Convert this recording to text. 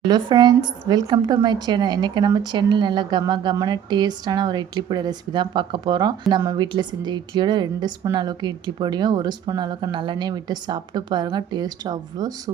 Hello friends, welcome to my channel. இன்றைக்கி நம்ம channel நல்லா கம கமன டேஸ்ட்டான ஒரு இட்லி பொடி ரெசிபி தான் பார்க்க போகிறோம். நம்ம வீட்டில் செஞ்ச இட்லியோட 2 ஸ்பூன் அளவுக்கு இட்லி பொடியும் 1 ஸ்பூன் அளவுக்கு நல்லெண்ணெயும் விட்டு சாப்பிட்டு பாருங்கள். டேஸ்ட் அவ்வளோ.